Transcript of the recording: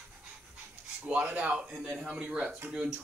Squat it out, and then how many reps? We're doing